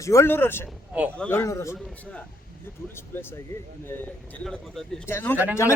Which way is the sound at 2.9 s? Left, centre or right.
Left.